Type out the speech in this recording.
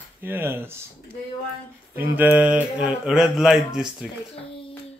Yes. Do you want to, In the red light district.